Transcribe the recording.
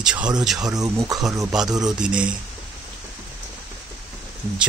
ঝড়ো ঝড়ো মুখর বাদর দিনে।